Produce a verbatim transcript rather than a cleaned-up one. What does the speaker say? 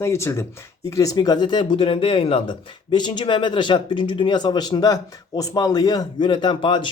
Geçildi. İlk resmi gazete bu dönemde yayınlandı. beşinci. Mehmet Reşat birinci. Dünya Savaşı'nda Osmanlı'yı yöneten padişah.